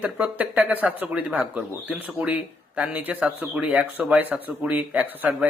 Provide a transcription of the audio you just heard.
প্রত্যেকটাকে 720 দিয়ে ভাগ করবো। 320, তার নিচে 720, 100 বাই 720, 160 বাই।